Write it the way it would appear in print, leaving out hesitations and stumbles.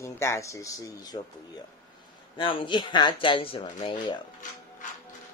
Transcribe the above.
大师示意说不用。那我们今天还要沾什么？没有。